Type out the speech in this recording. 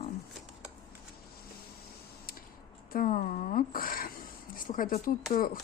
Так. Слухайте, тут.